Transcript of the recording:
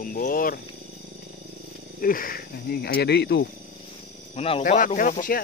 Lumbur. Anjing aya deui tuh. Mana loba aduh. Tewak, tewak sia.